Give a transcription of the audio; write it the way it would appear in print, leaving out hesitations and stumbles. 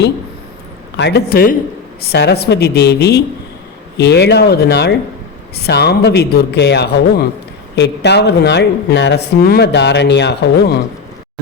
அடுத்து சரஸ்வதி தேவி, ஏழாவது நாள் சாம்பவி துர்க்கையாகவும், எட்டாவது நாள் நரசிம்ம தாரணியாகவும்.